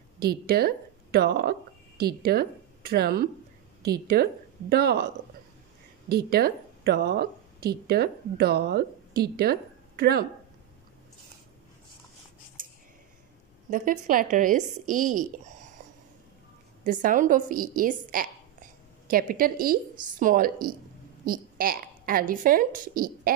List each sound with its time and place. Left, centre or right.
0.2 s a woman's voice: right
6.0 s a woman's voice: right
13.7 s a woman's voice: right
16.8 s a woman's voice: right